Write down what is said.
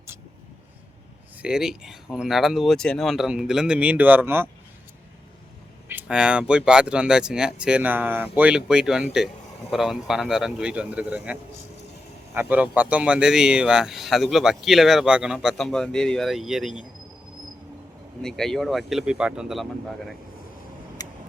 சரி, ஒன்று நடந்து போச்சு, என்ன பண்ணுறாங்க, இதுலேருந்து மீண்டு வரணும். போய் பார்த்துட்டு வந்தாச்சுங்க. சரி, நான் கோயிலுக்கு போயிட்டு வந்துட்டு அப்புறம் வந்து பணம் தரேன்னு சொல்லிட்டு வந்திருக்குறேங்க. அப்புறம் 19ஆம் தேதி அதுக்குள்ளே வக்கீலை வேறு பார்க்கணும். 19ஆம் தேதி வேறு இயரிங்க. இன்னைக்கு கையோட வக்கீலை போய் பார்த்து வந்துடலாமான்னு பார்க்குறேன்.